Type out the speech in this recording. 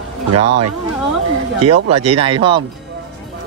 Rồi. Chị Út là chị này phải không?